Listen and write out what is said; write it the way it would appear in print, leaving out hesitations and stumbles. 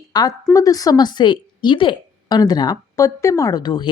ಆತ್ಮದ ಸಮಸ್ಯೆ ಇದೆ ಅನ್ನೋದನ್ನ ಪತ್ತೆ ಮಾಡೋದು.